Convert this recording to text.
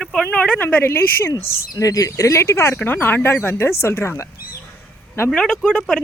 பொண்ணோட நம்ம ரிலேட்டிவாக இருக்கணும்னு ஆண்டாள் வந்து சொல்கிறாங்க. நம்மளோட கூட பிறந்த.